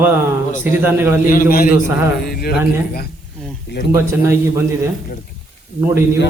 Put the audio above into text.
ಸಿರಿಧಾನ್ಯಗಳಲ್ಲಿ ಇದು ಒಂದು ಸಹ ಧಾನ್ಯ ತುಂಬ ಚೆನ್ನಾಗಿ ಬಂದಿದೆ ನೋಡಿ ನೀವು.